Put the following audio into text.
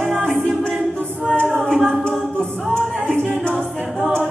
Siempre en tu suelo, bajo tus soles llenos de ardor.